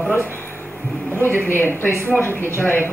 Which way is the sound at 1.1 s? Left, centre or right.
Left.